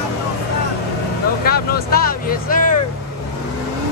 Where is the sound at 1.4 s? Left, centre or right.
Left.